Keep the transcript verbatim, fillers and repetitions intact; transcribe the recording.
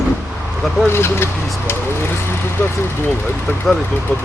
Направлены были письма о реструктуризации долга и так далее и тому подобное.